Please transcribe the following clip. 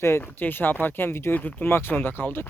Şey yaparken videoyu durdurmak zorunda kaldık.